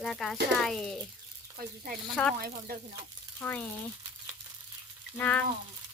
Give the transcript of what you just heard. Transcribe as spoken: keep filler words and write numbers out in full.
แล้วก็ใส่ คอยสิใส่น้ำมัน ช็อต หอยพร้อมเด้อพี่น้อง หอยนาง หอม